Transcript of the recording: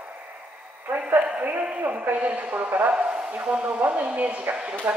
VIP を迎え入れるところから日本の和のイメージが広がる。